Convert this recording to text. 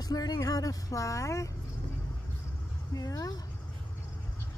Learning how to fly? Yeah.